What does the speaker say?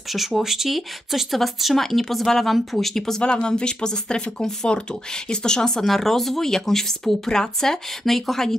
Przeszłości, coś, co Was trzyma i nie pozwala Wam pójść, nie pozwala Wam wyjść poza strefę komfortu. Jest to szansa na rozwój, jakąś współpracę. No i kochani,